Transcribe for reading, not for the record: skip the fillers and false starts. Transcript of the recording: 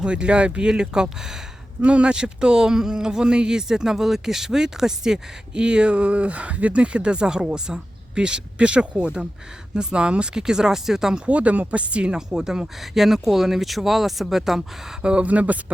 Для великів. Ну, начебто вони їздять на великій швидкості і від них іде загроза пішоходам. Не знаю, ми скільки з Растю там ходимо, постійно ходимо. Я ніколи не відчувала себе там в небезпеці.